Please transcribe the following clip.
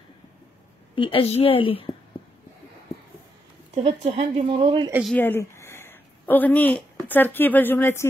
الأجيال، تفتحا بمرور الأجيال. أغني تركيب الجملة.